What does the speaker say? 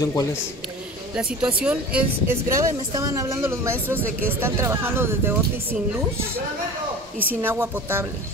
¿Cuál es? La situación es grave. Me estaban hablando los maestros de que están trabajando desde Otis sin luz y sin agua potable.